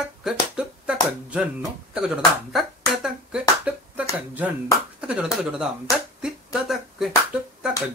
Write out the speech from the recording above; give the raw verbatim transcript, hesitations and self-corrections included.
தக்க டுப் தக்க ஜன்னு தக்க ஜொனதாம் தக்க தக்க டுப் தக்க ஜன்னு தக்க ஜொன தக்க ஜொனதாம் தத்தி தக்க டுப் தக்க.